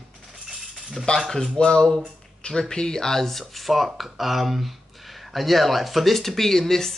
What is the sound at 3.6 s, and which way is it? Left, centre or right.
A man's voice, centre.